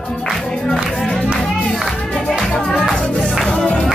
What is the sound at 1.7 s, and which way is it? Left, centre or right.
Music, centre.